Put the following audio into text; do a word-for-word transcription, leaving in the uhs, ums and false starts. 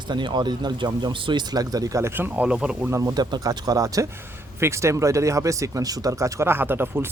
Pakistani original Zamzam Swiss luxury collection, all over ওড়নার মধ্যে আপনার কাজ করা আছে, ফিক্সড এমব্রয়ডারি হবে, সিকোয়েন্স সুতার কাজ করা, হাতাটা ফুল।